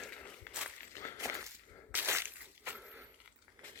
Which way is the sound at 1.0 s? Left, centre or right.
Left.